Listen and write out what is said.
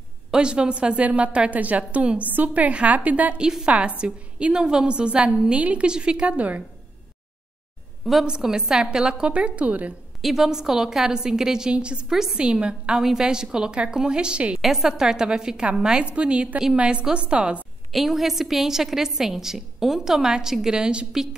Hoje vamos fazer uma torta de atum super rápida e fácil e não vamos usar nem liquidificador. Vamos começar pela cobertura e vamos colocar os ingredientes por cima, ao invés de colocar como recheio. Essa torta vai ficar mais bonita e mais gostosa. Em um recipiente acrescente um tomate grande picado.